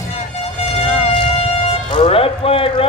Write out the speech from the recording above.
Red flag, red.